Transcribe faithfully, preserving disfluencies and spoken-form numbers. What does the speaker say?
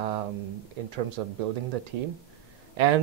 um, in terms of building the team. And